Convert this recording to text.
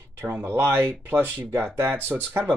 Turn on the light, plus you've got that. So it's kind of a